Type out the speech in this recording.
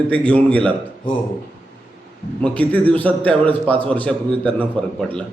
ते घेऊन गेलात? हो हो. मग किती दिवसात त्यावेळेस 5 वर्षापूर्वी त्यांना फरक पडला?